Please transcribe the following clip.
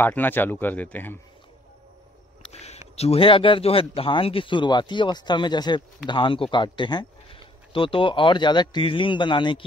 काटना चालू कर देते हैं। चूहे अगर जो है धान की शुरुआती अवस्था में जैसे धान को काटते हैं तो और ज़्यादा ट्रिलिंग बनाने की।